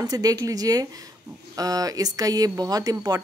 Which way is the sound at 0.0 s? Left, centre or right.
Right.